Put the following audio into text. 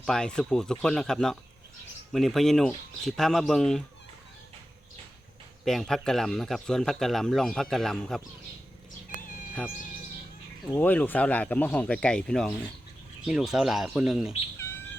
ปลายสุผู้สุคนนะครับเนาะ มื้อนี้พญานุสิพามาเบิง แปลงผักกะหล่ำนะครับสวนผักกะหล่ำร่องผักกะหล่ำครับ ครับ โอ้ยลูกสาวหลาก็มาห้องไกลๆพี่น้อง มีลูกสาวหลาคนหนึงนี่